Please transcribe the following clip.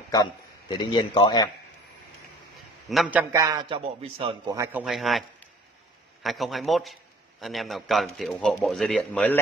Cần thì đương nhiên có em. 500k cho bộ Vision của 2022, 2021. Anh em nào cần thì ủng hộ bộ dây điện mới.